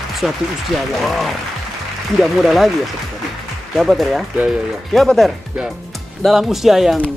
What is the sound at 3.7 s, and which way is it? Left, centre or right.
Speech, centre.